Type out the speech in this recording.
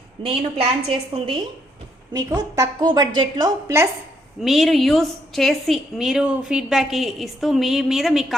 నేను ప్లాన్ చేస్తుంది మీకు తక్కువ బడ్జెట్లో, ప్లస్ మీరు యూజ్ చేసి మీరు ఫీడ్బ్యాక్ ఇస్తూ మీ మీద మీ.